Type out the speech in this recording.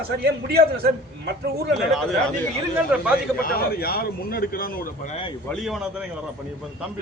Sir, ஏன் முடியாது sir? மற்ற ஊர்ல நடக்குது, நீங்க இருங்கன்ற பாதிக்கப்பட்டவங்க. யார் முன்னெடுக்கிறான்னு ஒரு வலியவனா தானே இங்க வர்றான். இப்ப நீ தம்பி.